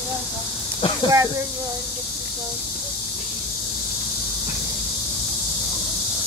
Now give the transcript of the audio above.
Grab your and get your phone.